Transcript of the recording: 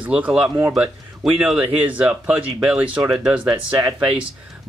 Look a lot more, but we know that his pudgy belly sort of does that sad face.